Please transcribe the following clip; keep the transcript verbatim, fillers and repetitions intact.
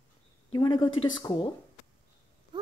You wanna go to the school?